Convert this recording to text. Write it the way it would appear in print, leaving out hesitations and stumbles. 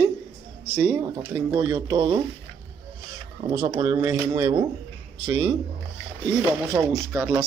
Sí, acá tengo yo todo. Vamos a poner un eje nuevo, ¿sí? Y vamos a buscar la